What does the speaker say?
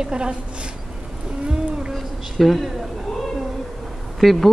Раз? Ну, раза четыре, наверное. Ты.